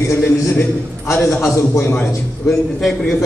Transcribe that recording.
ኣለኒ ዝብል ሓደ ዝሓሰብክዎ እዩ ማለት እዩ። እንታይ ክሪኦ።